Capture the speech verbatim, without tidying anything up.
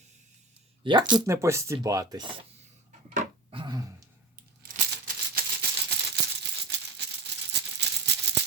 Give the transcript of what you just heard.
Як тут не постібатись?